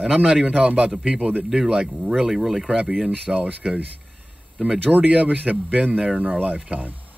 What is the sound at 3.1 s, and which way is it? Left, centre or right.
Speech, right.